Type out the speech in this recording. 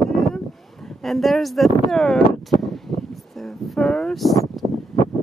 And there's the third. It's the first.